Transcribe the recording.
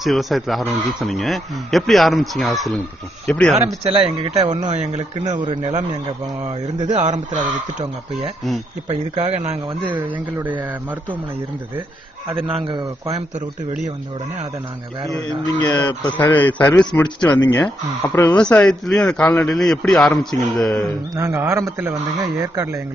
விவசாயத்துல ஆரம்பிச்சுன்னு சொன்னீங்க. எப்படி ஆரம்பிச்சீங்க அதை சொல்லுங்க பாக்கலாம். எப்படி ஆரம்பிச்செல்லாம் எங்ககிட்ட ஒன்றும் எங்களுக்குன்னு ஒரு நிலம் எங்க இருந்தது. ஆரம்பத்தில் அதை வித்துட்டோங்க அப்பயே. இப்போ இதுக்காக நாங்கள் வந்து எங்களுடைய மருத்துவமனை இருந்தது, அது நாங்கள் கோயம்புத்தூர் விட்டு வெளியே வந்த உடனே அதை நாங்கள் வேற நீங்க இப்ப சர்வீஸ் முடிச்சுட்டு வந்தீங்க. அப்புறம் விவசாயத்திலயும் அந்த கால்நடையிலயும் எப்படி ஆரம்பிச்சீங்க? இந்த நாங்கள் ஆரம்பத்தில் வந்துங்க ஏற்காடுல.